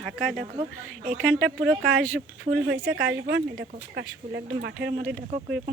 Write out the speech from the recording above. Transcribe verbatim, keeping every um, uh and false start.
ঢাকা দেখো, এখানটা পুরো কাশ ফুল হয়েছে, কাশবন। দেখো কাশফুল একদম মাঠের মধ্যে, দেখো কিরকম।